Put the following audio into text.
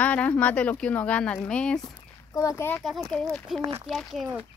Más de lo que uno gana al mes. Como aquella casa que dijo mi tía que.